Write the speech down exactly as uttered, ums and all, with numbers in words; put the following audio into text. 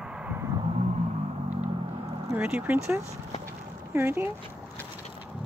You ready, princess? You ready?